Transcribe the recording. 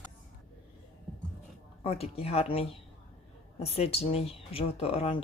Ось такий гарний насичений жовто-оранжевий.